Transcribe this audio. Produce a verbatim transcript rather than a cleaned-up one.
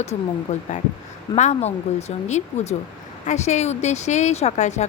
প্রথম মঙ্গলবার মা মঙ্গলচণ্ডীর পুজো, আর সেই উদ্দেশ্যেই সকাল সকাল।